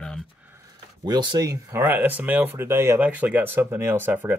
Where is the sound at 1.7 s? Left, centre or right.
Right.